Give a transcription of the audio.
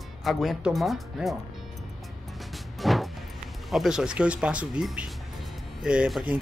aguenta tomar, né, ó. Ó, pessoal, esse aqui é o espaço VIP, para quem